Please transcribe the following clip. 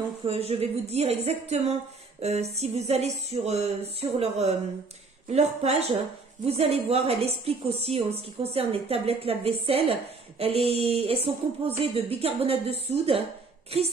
Donc je vais vous dire exactement si vous allez sur leur page, vous allez voir, elle explique aussi en ce qui concerne les tablettes lave-vaisselle. Elles sont composées de bicarbonate de soude,